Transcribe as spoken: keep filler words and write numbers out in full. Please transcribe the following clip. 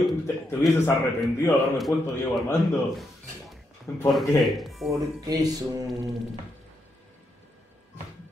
¿Te, te hubieses arrepentido de haberme puesto Diego Armando? ¿Por qué? Porque es un.